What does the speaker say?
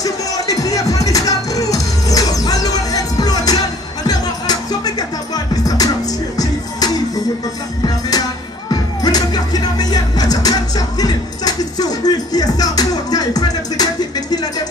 Tomorrow the cave on the stand. Alone explosion. I never ask, so me get a bad Mr. From straight cheese. Evil with my Glock in my hand. With my Glock in my hand, watch a contract killing. Jacket suit, briefcase and bow tie. Friend them to get it, me killer them.